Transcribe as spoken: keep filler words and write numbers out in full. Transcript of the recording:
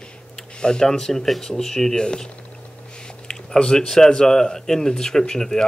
By Dancing Pixel Studios. As it says uh, in the description of the